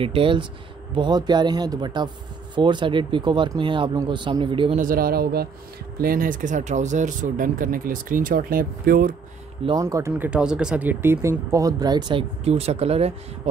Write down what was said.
Details बहुत प्यारे हैं। दुपट्टा 4 sided pico work में है, आप लोगों को सामने वीडियो में नज़र आ रहा होगा। प्लेन है इसके साथ trouser. So done करने के लिए स्क्रीनशॉट लें। Pure lawn cotton के ट्राउज़र के साथ ये टी पिंक बहुत ब्राइट सा क्यूट सा कलर है।